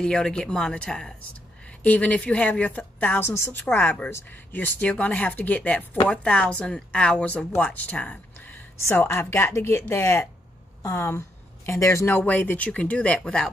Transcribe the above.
Video to get monetized. Even if you have your 1,000 subscribers, you're still going to have to get that 4,000 hours of watch time. So I've got to get that, and there's no way that you can do that without